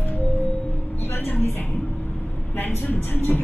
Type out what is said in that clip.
이번 정류장은 만촌 천주교.